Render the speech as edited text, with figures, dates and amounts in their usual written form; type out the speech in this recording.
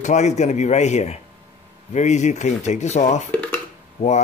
Clog is going to be right here. Very easy to clean. Take this off.